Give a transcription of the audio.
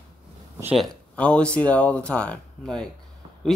Shit. I always see that all the time. Like, we